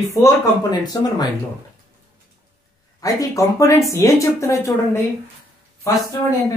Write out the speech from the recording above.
ఈ four components మన మైండ్లో ఉన్నాయి. అయితే ఈ కంపోనెంట్స్ ఏం చెప్తున్నాయి చూడండి. ఫస్ట్ వన్ ఏంటంటే